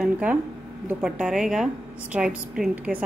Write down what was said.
का दुपट्टा रहेगा stripes print के साथ।